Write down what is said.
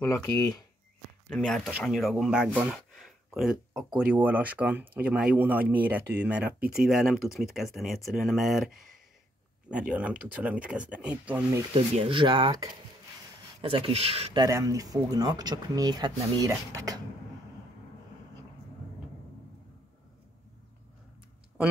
Valaki nem jártas annyira a gombákban, akkor jó a laska, hogy már jó nagy méretű, mert a picivel nem tudsz mit kezdeni egyszerűen, mert nem tudsz vele mit kezdeni. Itt van még több ilyen zsák, ezek is teremni fognak, csak még hát nem érettek.